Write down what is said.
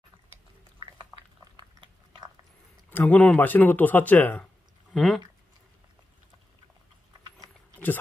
당근 오늘 맛있는 것도 샀지? 응? 이제.